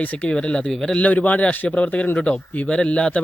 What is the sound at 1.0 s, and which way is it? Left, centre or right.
Speech, left.